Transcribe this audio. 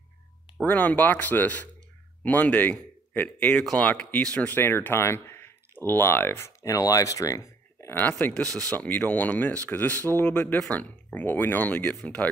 We're going to unbox this Monday at 8 o'clock Eastern Standard Time live in a live stream. And I think this is something you don't want to miss because this is a little bit different from what we normally get from Tiger.